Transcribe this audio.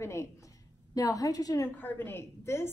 Now, hydrogen and carbonate, this